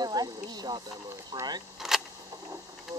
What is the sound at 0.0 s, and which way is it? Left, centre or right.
Speech, right.